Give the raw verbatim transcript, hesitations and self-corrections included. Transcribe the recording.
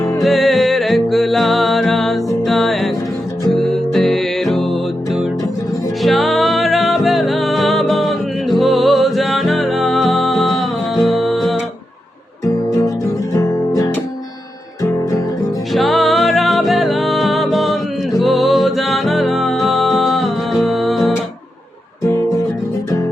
একলা রাস্তা এক চলতে রোদ্দুর, সারা বেলা বন্ধ জানালা। সারা বেলা বন্ধ জানালা।